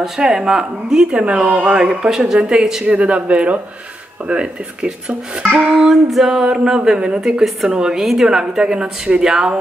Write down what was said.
Cioè, ma ditemelo, vabbè, che poi c'è gente che ci crede davvero. Ovviamente scherzo. Buongiorno, benvenuti in questo nuovo video, una vita che non ci vediamo.